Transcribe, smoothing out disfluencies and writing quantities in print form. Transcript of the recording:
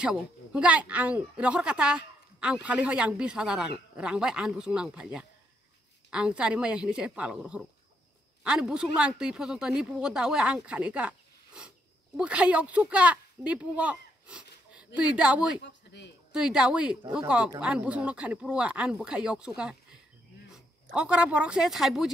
Sao. Hingkai ang rohor kata, ang phali hoi ang 20,000 rang bai ani busukno ang phalya. Ang chari maya hinwi se palok rohoro. Ani busukno ang twi phojonto nipu o dawi ang khanika. Bwkha yok suka nipu o. Twi dawi, twi dawi, uko ani busukno khani phuru ani bwkha yok suka. Okra borok se sai buji.